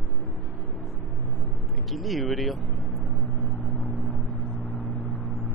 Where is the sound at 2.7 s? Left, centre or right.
Left.